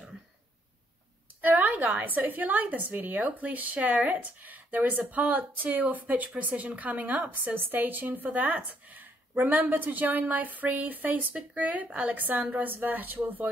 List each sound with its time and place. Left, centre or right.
1.4 s a woman's voice: right